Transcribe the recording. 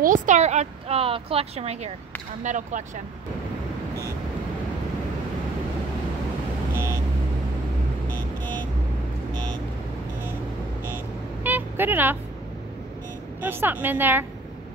We'll start our collection right here, our metal collection. Good enough. There's something in there.